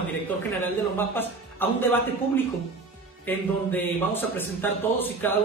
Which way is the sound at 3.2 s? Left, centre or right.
Centre.